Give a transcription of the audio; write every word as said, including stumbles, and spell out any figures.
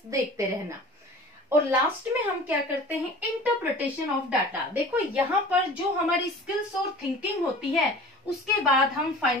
देखते रहना। और लास्ट में हम क्या करते हैं, interpretation of data. देखो यहाँ पर जो हमारी स्किल्स और थिंकिंग होती है उसके बाद हम फाइनल।